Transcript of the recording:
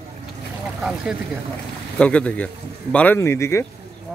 কালকে থেকে। কালকে থেকে বাড়েননি এদিকে?